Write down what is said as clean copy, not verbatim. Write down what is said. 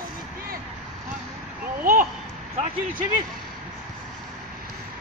Bravo. Sakin 3'e 1.